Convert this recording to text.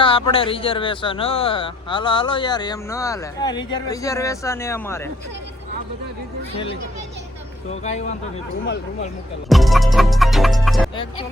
આપણે રિઝર્વેશન. હાલો હાલો યાર, એમ ન હાલે. રિઝર્વેશન એ અમારે. તો કઈ વાંધો નહીં, રૂમાલ રૂમાલ મૂકેલો.